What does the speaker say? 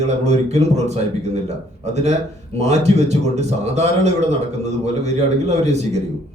നമ്മൾ ഒരിക്കലും പ്രോത്സാഹിപ്പിക്കുന്നില്ല. അതിനെ മാറ്റി വെച്ചുകൊണ്ട് സാധാരണ ഇവിടെ നടക്കുന്നത് പോലെ വരികയാണെങ്കിൽ അവരെ സ്വീകരിക്കും.